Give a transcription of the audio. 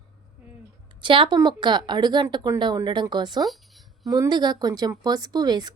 చేప ముక్క అడుగంటకుండా ఉండడం కోసం ముందుగా కొంచెం పసుపు వేసి.